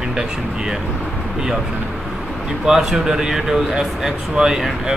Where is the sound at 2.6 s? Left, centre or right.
Centre.